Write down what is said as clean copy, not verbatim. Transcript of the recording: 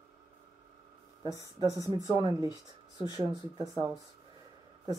Das ist mit Sonnenlicht. So schön sieht das aus. Das